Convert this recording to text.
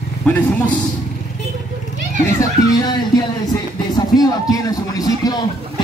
Bueno, estamos en esta actividad del Día del Desafío aquí en nuestro municipio.